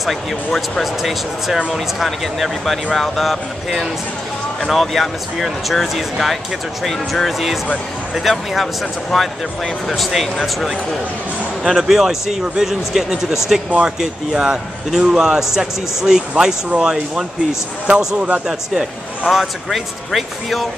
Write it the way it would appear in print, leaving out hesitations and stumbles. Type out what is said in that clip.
Like the awards presentations and ceremonies kind of getting everybody riled up, and the pins and all the atmosphere and the jerseys. The kids are trading jerseys, but they definitely have a sense of pride that they're playing for their state, and that's really cool. And Nabil, I see Revision's getting into the stick market, the new sexy, sleek Viceroy one-piece. Tell us a little about that stick. It's a great, great feel.